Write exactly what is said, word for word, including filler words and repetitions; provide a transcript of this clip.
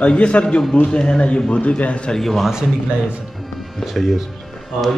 ये सर जो भूत है ना, ये भूत का है सर, ये वहाँ से निकला है सर। अच्छा ये। और।